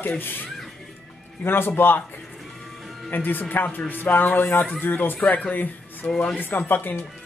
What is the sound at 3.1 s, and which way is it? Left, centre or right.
Speech, left.